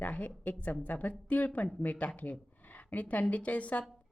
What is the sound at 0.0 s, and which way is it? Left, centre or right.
A woman's voice, left.